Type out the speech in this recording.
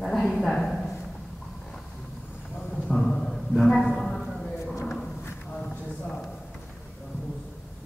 Salarizare. Da. Care a accesat a fost.